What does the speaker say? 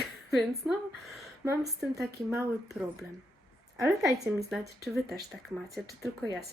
Więc no, mam z tym taki mały problem. Ale dajcie mi znać, czy Wy też tak macie, czy tylko ja się